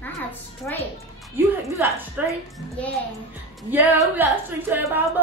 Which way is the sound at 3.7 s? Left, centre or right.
Centre.